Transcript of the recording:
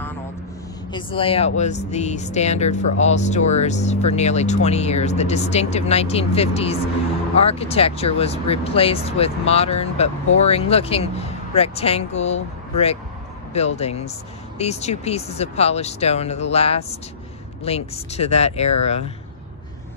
His layout was the standard for all stores for nearly 20 years. The distinctive 1950s architecture was replaced with modern but boring-looking rectangle brick buildings. These two pieces of polished stone are the last links to that era.